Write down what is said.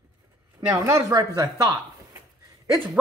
Now, not as ripe as I thought. It's